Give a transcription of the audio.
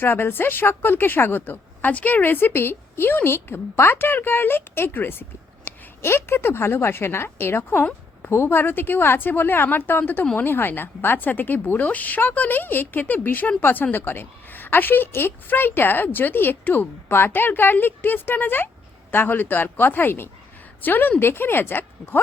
ট্রাভেলসে সকলকে স্বাগত। আজকের recipe unique butter garlic egg recipe. Egg খেতে ভালোবাসে না এরকম ভূভারতে কেউ আছে বলে আমার তো অন্তত মনে হয় না। বাচ্চা থেকে বুড়ো সকলেই এগ খেতে ভীষণ পছন্দ করেন। আর সেই এগ ফ্রাইটা যদি একটু butter garlic test আনা যায় তাহলে তো আর কথাই নেই। চলুন দেখে নেওয়া যাক।